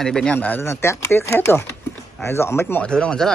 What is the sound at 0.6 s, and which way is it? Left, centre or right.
Speech, left.